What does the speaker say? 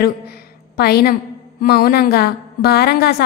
పయనం మౌనంగా భారంగా.